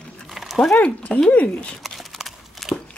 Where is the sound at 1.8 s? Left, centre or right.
Centre.